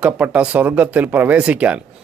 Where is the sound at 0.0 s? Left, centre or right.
Right.